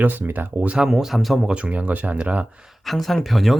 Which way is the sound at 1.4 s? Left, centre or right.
Right.